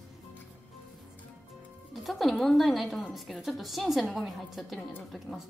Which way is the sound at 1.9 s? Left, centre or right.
Centre.